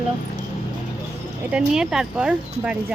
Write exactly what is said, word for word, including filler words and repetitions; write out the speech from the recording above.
এটা নিয়ে তারপর বাড়ি যাব।